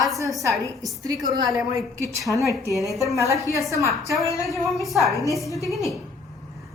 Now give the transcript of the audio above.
आज साडी इस्त्री करून आल्यामुळे इतकी छान वाटते, नाही तर मला ही असं मागच्या वेळेला जेव्हा मी साडी नेसली होती की नाही.